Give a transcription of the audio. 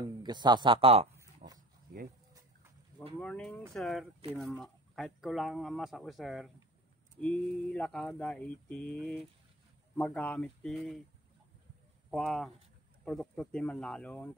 Magsasaka. Oh, sige. Good morning, sir. Kahit ko lang masao, sir. Ilakada iti magamit ti kwa produkto ti Mannalon.